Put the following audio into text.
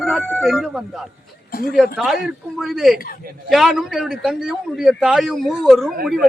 நாட்டுக்கு எங்கு வந்தால் உன்னுடைய தாய் இருக்கும் பொழுதே யானும் என்னுடைய தங்கையும் உன்னுடைய தாயும் மூவரும் முடிவு.